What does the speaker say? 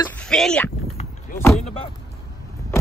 Failure. Yo, stay in the back.